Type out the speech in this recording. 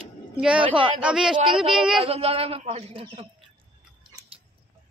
ये देखो अभी स्टिंग पियेंगे।